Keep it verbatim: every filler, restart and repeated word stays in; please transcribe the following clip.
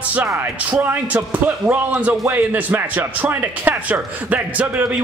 Outside, trying to put Rollins away in this matchup, trying to capture that W W